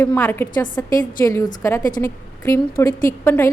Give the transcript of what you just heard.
मार्केटचे असतात तेच जेल यूज करा, त्याच्याने क्रीम थोडी थिक पण राहील.